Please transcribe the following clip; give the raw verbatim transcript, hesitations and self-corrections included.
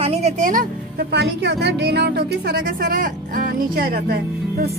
पानी देते हैं ना तो पानी क्या होता है, ड्रेन आउट होके सारा का सारा नीचे आ जाता है, तो।